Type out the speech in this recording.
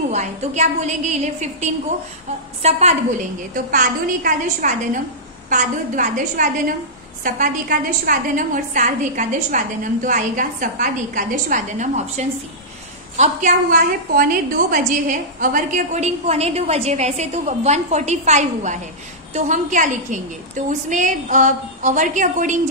हुआ है तो क्या बोलेंगे? 15 को सपाद बोलेंगे। तो पादोन एकादश वादनम, पादो द्वादश वादनम, सपाद एकादश वादनम और सार्ध एकादश वादनम, तो आएगा सपाद एकादश वादनम, ऑप्शन सी। अब क्या हुआ है, 1:45 बजे है, अवर के अकॉर्डिंग 1:45 बजे, वैसे तो 1:45 हुआ है, तो हम क्या लिखेंगे? तो उसमें अवर के अकॉर्डिंग।